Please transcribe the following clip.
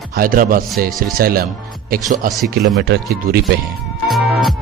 हैदराबाद से श्रीशैलम 180 किलोमीटर की दूरी पे है।